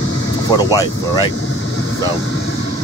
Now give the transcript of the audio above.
For the wife, all right? So.